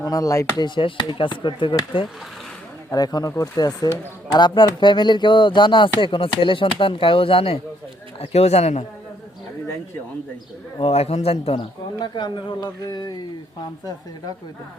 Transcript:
ওনার লাইফটাই শেষ এই কাজ করতে করতে, আর এখনো করতে আছে। আর আপনার ফ্যামিলির কেউ জানা আছে? কোনো ছেলে সন্তান কেউ জানে? আর কেউ জানে না? ও এখন জানতো না। কন্যা কানের হলা যে ফার্মসে আছে এটা কই।